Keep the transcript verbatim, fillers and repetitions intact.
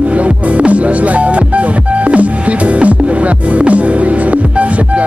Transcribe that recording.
Blow up. I mean, it's like, I mean, you know, people get into rap for the wrong reasons. You know what I'm saying? You gotta